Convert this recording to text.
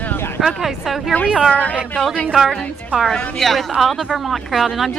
Okay, so here we are at Golden Gardens Park with all the Vermont crowd, and I'm